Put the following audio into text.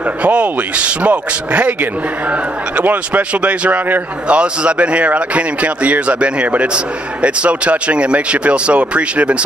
Holy smokes. Hagen, one of the special days around here? Oh, I've been here. I can't even count the years I've been here, but it's so touching. It makes you feel so appreciative and